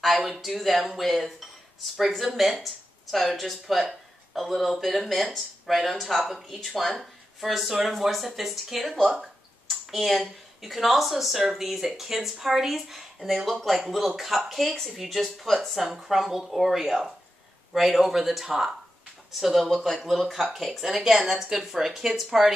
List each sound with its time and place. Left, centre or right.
0.3 s speech: centre